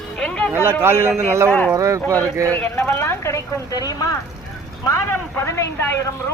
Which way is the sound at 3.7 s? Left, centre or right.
Left.